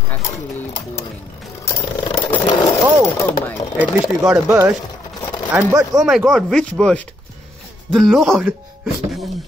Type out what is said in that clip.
Actually boring. Oh! Oh my god. At least we got a burst. And but oh my god, which burst? The Lord!